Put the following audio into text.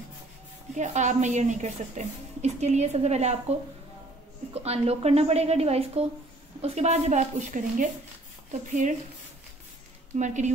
ठीक है, और आप मेजर नहीं कर सकते। इसके लिए सबसे पहले आपको इसको अनलॉक करना पड़ेगा डिवाइस को। उसके बाद जब आप पुश करेंगे तो फिर मरकरी।